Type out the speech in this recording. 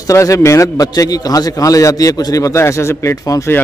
इस तरह से मेहनत बच्चे की कहाँ से कहाँ ले जाती है कुछ नहीं पता। ऐसे ऐसे प्लेटफॉर्म से।